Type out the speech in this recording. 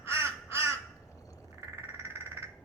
(no speech)